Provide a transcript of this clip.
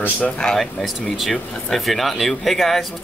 Marissa, hi, nice to meet you. If you're not new, hey guys, what's